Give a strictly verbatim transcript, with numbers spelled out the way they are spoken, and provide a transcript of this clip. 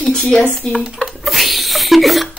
P T S D.